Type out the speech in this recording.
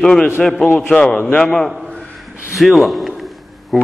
Не се получава, няма сила.